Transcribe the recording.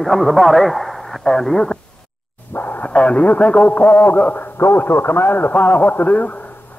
Comes the body, and do you think old Paul goes to a commander to find out what to do?